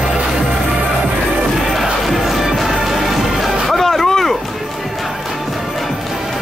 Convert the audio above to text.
Faz barulho!